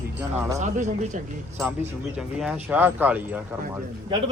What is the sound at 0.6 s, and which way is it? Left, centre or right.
Speech, right.